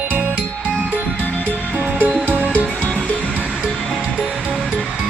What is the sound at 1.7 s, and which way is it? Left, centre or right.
Music, right.